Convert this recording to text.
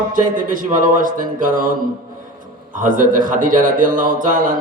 সবচাইতে বেশি ভালোবাসতেন, কারণ হযরত খাদিজা রাদিয়াল্লাহু তাআলা।